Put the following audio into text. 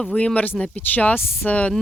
Вимерзне під час.